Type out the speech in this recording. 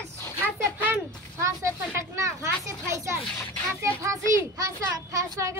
फा से फन, फा से फटकना, फा से फैशन, फा से फांसी, फांसा।